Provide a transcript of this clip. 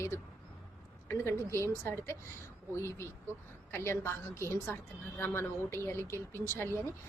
లేదు. ఎందుకంటే గేమ్స్ ఆడితే ఓ ఈ వీక్ కళ్యాణ్ బాగా గేమ్స్ ఆడుతున్నారా, మనం ఓటేయాలి, గెలిపించాలి అని.